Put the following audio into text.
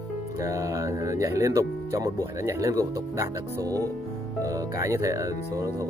Nhảy liên tục trong một buổi nó nhảy liên tục đạt được số cái như thế, số.